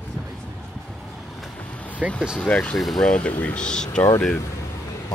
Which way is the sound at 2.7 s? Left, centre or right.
Centre.